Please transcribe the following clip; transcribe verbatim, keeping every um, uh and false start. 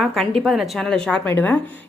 கண்டிப்பாக அதை நான் சேனலை ஷேர் பண்ணிவிடுவேன்.